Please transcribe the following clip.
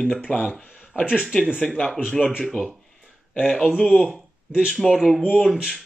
In the plan. I just didn't think that was logical. Although this model won't